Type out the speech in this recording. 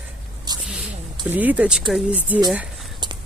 Плиточка везде.